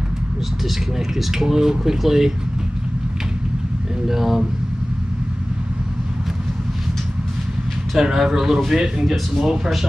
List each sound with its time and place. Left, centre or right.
0.9 s speech: centre
4.1 s speech: centre
8.0 s speech: centre
9.4 s speech: centre